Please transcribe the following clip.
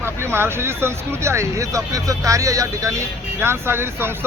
आपली महाराष्ट्राची संस्कृती आहे, हे जपण्याचं कार्य या ठिकाणी ज्ञानसागरी संस्था.